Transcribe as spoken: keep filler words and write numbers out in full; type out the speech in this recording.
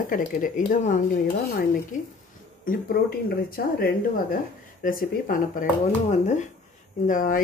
கிடைக்கிது. இதை வாங்கி தான் நான் இன்றைக்கி ப்ரோட்டீன் ரிச்சாக ரெண்டு வகை ரெசிபி பண்ண போகிறேன். ஒன்று வந்து இந்த.